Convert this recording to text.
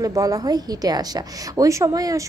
বলা হয় হিটে আসা। ওই সময়।